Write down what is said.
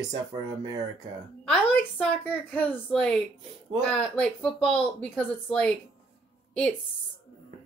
Except for America. I like soccer because, like, Well, like football because it's like, it's.